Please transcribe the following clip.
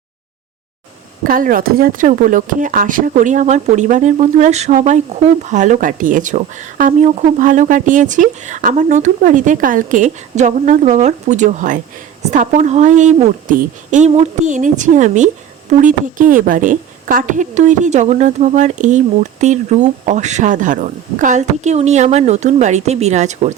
কাল রথযাত্রা উপলক্ষে আশা করি আমার পরিবারের বন্ধুরা সবাই খুব ভালো কাটিয়েছো। আমিও খুব ভালো কাটিয়েছি। আমার নতুন বাড়িতে কালকে জগন্নাথ বাবার পুজো হয়, স্থাপন হয় এই মূর্তি। এই মূর্তি এনেছি আমি পুরী থেকে। এবারে কাঠের তৈরি জগন্নাথ বাবার এই মূর্তির রূপ অসাধারণ। কাল থেকে উনি আমার নতুন বাড়িতে বিরাজ করছেন।